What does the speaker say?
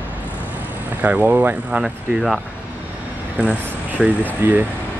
Okay, while we're waiting for Hannah to do that, I'm going to show you this view.